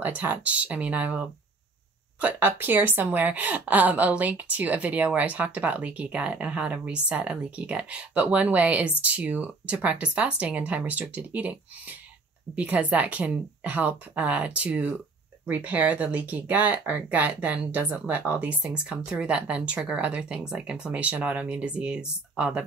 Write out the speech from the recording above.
Attach, I mean, I will put up here somewhere a link to a video where I talked about leaky gut and how to reset a leaky gut. But one way is to practice fasting and time restricted eating, because that can help to repair the leaky gut. Our gut then doesn't let all these things come through that then trigger other things like inflammation, autoimmune disease, all the